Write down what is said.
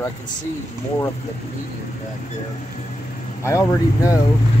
I can see more of the median back there. I already know.